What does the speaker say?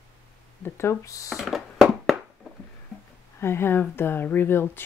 The taupes. I have the Reveal